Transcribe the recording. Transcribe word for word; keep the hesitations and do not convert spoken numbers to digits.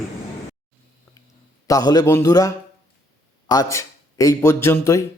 তাহলে বন্ধুরা, আজ এই পর্যন্তই।